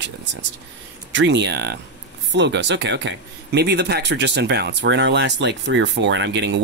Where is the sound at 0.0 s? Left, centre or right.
Right.